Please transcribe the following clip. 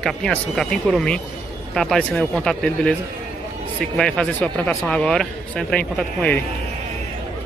Capim-açu, capim curumim. Tá aparecendo aí o contato dele, beleza? Você que vai fazer sua plantação agora, só entrar em contato com ele.